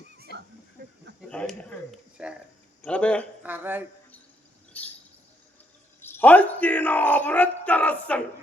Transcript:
சரி. கிளம்பு. ரைட். ஹஸ்தினாபுரத்தரசன்.